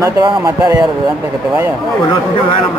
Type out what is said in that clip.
No te van a matar ya antes que te vayas. Pues no sé si me van a matar.